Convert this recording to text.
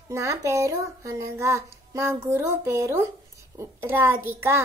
నా పేరు అనగా, మా గురువు పేరు రాధిక.